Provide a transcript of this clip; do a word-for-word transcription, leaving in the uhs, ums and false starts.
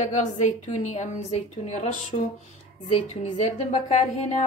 لەگەڵ زەیتونی، ئەمن زەیتونی ڕەش و زەیتونی زەردم بەکارهێنا.